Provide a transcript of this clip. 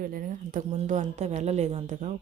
వెళ్ళాను. అంతకుముందు అంతా వెళ్ళలేదు అంతగా.